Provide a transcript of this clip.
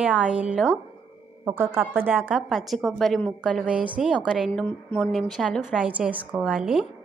ఆయిల్లో ఒక కప్పు దాకా పచ్చి కొబ్బరి ముక్కలు వేసి ఒక 2-3 నిమిషాలు ఫ్రై చేసుకోవాలి.